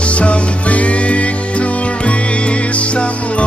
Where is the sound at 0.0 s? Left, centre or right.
Left.